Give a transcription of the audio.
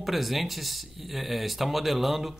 Presente está modelando.